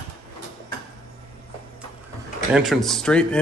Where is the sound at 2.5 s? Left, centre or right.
Centre.